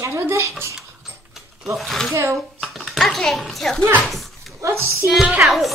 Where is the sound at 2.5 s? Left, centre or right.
Centre.